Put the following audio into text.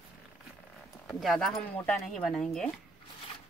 ज़्यादा हम मोटा नहीं बनाएंगे।